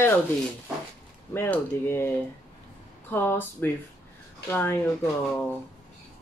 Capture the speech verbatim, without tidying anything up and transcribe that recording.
Melody Melody 嘅 Cross with Line 嗰個。